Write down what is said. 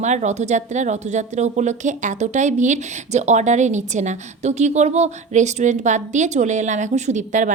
রথযাত্রা উপলক্ষে এতটাই ভিড় যে অর্ডারে নিচ্ছে না। তো কি করব, রেস্টুরেন্ট বাদ দিয়ে চলে এলাম এখন সুদীপ্তার।